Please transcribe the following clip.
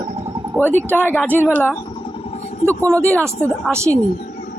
ওই দিকটা হয় গাজীর মেলা, কিন্তু কোনো দিন আসিনি।